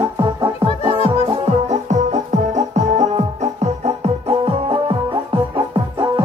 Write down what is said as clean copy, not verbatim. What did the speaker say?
(no speech)